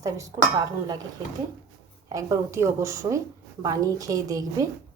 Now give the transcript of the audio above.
Biscuit দারুণ লাগে খেতে, একবার অতি অবশ্যই বানিয়ে খেয়ে দেখবে।